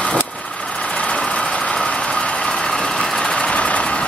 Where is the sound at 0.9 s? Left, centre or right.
Left.